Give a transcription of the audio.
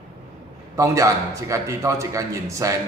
當然，自家知道自家人生。